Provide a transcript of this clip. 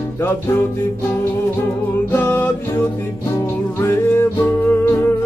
The beautiful river.